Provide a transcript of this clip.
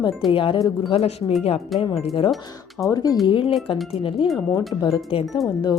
ಮತ್ತು ಯಾರ್ಯಾರು ಗೃಹಲಕ್ಷ್ಮಿಗೆ ಅಪ್ಲೈ ಮಾಡಿದಾರೋ ಅವ್ರಿಗೆ 7ನೇ ಕಂತಿನಲ್ಲಿ ಅಮೌಂಟ್ ಬರುತ್ತೆ ಅಂತ ಒಂದು.